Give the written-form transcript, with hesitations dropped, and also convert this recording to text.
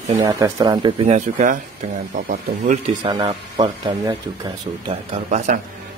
Ini ada setelan PB nya juga dengan popor tunggul, di sana perdamnya juga sudah terpasang.